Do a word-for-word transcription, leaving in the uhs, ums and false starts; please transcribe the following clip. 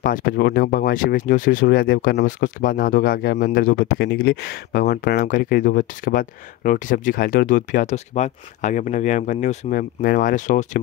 पाँच पाँच उठने को भगवान श्री विष्णु श्री सूर्यदेव का नमस्कार। उसके बाद नहा धो के आ गया मैं अंदर धूप बत्ती करने के लिए, भगवान प्रणाम करे करी धूप बत्ती। उसके बाद रोटी सब्जी खा लेते और दूध पियाते। उसके बाद आगे अपना व्यायाम करने, उसमें मैंने मारे सौ।